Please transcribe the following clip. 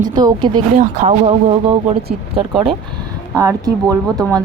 তো ওকে দেখলে খাও খাও খাও খাও করে চিৎকার করে। আর কি বলবো তোমাদের।